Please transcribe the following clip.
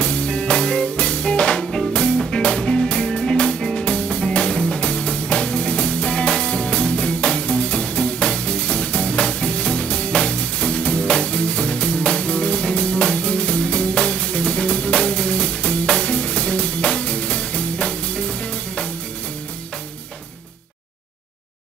(no speech)